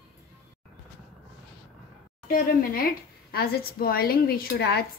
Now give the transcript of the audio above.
After a minute, as it's boiling, we should add